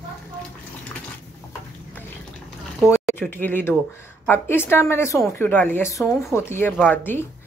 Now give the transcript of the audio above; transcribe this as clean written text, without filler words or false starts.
कोई चुटकी ली दो। अब इस टाइम मैंने सौंफ क्यों डाली है? सौंफ होती है बादी।